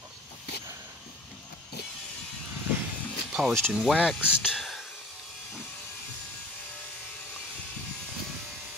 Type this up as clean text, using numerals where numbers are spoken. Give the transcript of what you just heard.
Polished and waxed.